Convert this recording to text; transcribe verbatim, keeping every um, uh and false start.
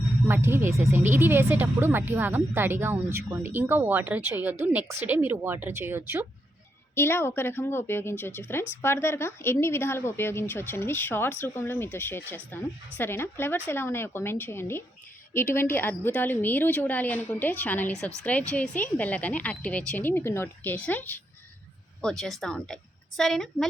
మట్టిని వేసేసేయండి. ఇది వేసేటప్పుడు మట్టి భాగం తడిగా ఉంచుకోండి. ఇంకా వాటర్ చేయొద్దు. నెక్స్ట్ డే మీరు వాటర్ చేయొచ్చు. ఇలా ఒక రకంగా ఉపయోగించవచ్చు ఫ్రెండ్స్. ఫర్దర్గా ఎన్ని విధాలుగా ఉపయోగించవచ్చు అనేది షార్ట్స్ రూపంలో మీతో షేర్ చేస్తాను, సరేనా? ఫ్లవర్స్ ఎలా ఉన్నాయో కామెంట్ చేయండి. ఇటువంటి అద్భుతాలు మీరు చూడాలి అనుకుంటే ఛానల్ని సబ్స్క్రైబ్ చేసి బెల్ ఐకాన్ని యాక్టివేట్ చేయండి. మీకు నోటిఫికేషన్స్ వచ్చేస్తూ ఉంటాయి, సరేనా? మళ్ళీ.